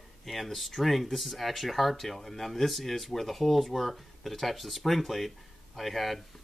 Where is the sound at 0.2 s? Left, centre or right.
Centre.